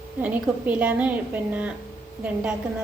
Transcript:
ഞാൻ ഈ കുപ്പിയിലാണ് പിന്നെ ഇതുണ്ടാക്കുന്നത്.